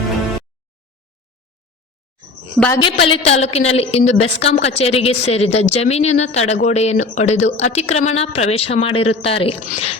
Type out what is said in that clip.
ಬಾಗೇಪಲ್ಲಿ ತಾಲೂಕಿನಲ್ಲಿ ಇಂದು ಬೆಸ್ಕಾಂ ಕಚೇರಿಗೆ ಸೇರಿದ ಜಮೀನಿನ ತಡೆಗೋಡೆಯನ್ನು ಒಡೆದು ಅತಿಕ್ರಮಣ ಪ್ರವೇಶ ಮಾಡಿರುತ್ತಾರೆ.